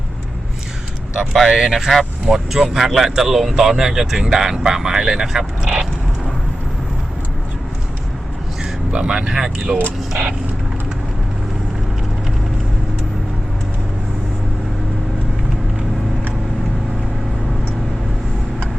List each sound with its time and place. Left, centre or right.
1.2 s speech: centre
1.5 s speech: centre
8.6 s speech: right